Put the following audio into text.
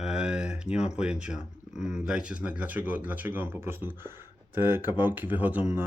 Nie mam pojęcia. Dajcie znać, dlaczego on po prostu te kawałki wychodzą na.